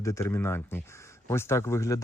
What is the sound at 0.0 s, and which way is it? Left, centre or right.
Speech, centre.